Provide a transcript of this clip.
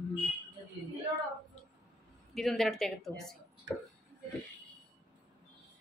ಇದೊಂದೆರಡು ತೆಗೆದು ತೋರಿಸಿ.